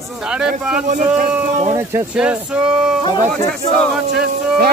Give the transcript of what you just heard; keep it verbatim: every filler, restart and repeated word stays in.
साढ़े पाँच सौ, पौने छह सौ, सवा छह सौ, सवा छह सौ।